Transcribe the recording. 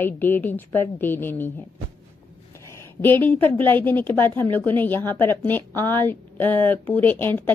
1.5 inch पर दे लेनी है। 1.5 इंच पर गुलाई देने के बाद हम लोगों ने यहाँ पर अपने आल पूरे एंड तक।